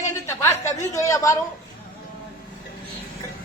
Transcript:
એની તપાસ કરવી જોઈએ અમારું.